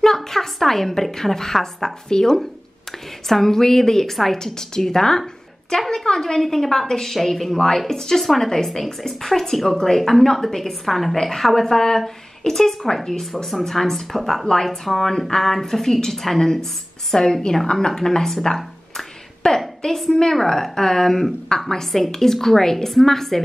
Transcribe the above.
Not cast iron, but it kind of has that feel. So I'm really excited to do that. Definitely can't do anything about this shaving light. It's just one of those things. It's pretty ugly. I'm not the biggest fan of it. However, it is quite useful sometimes to put that light on and for future tenants. So, you know, I'm not going to mess with that. But this mirror at my sink is great. It's massive.